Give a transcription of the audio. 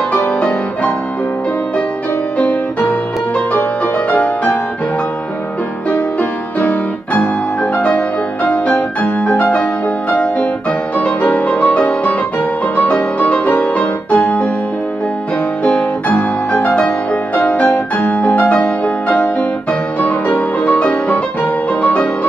(no speech)